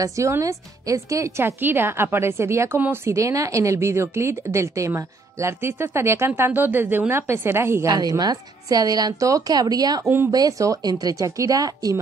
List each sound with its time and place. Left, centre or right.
0.0 s a woman's voice: right
1.4 s a woman's voice: right
7.8 s a woman's voice: right
10.0 s a woman's voice: right
10.3 s speech: right